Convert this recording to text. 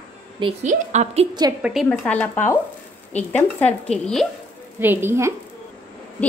देखिए आपके चटपटे मसाला पाव एकदम सर्व के लिए रेडी हैं।